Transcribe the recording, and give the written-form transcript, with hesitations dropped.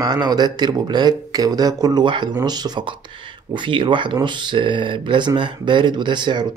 معانا وده التربو بلاك، وده كله 1.5 فقط، وفي 1.5 بلازما بارد، وده سعره.